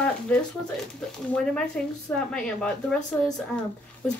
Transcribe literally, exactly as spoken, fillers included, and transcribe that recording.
Uh, this was one of my things that my aunt bought. The rest of this um, was